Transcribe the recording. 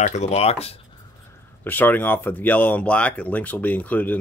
Back of the box. They're starting off with yellow and black. Links will be included in